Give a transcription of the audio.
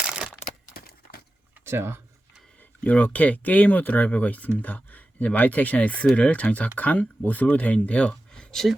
자, 이렇게 게이머 드라이버가 있습니다. 이제 마이티 액션 S를 장착한 모습으로 되어 있는데요.